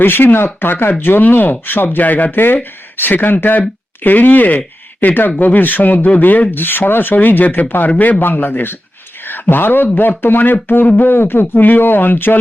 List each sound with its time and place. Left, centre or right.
0.0 s speech: left
6.5 s a man's voice: left
8.2 s speech: left
10.8 s speech: left
11.1 s speech: left